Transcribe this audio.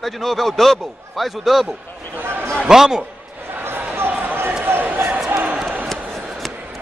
De novo, é o double. Faz o double. Vamos!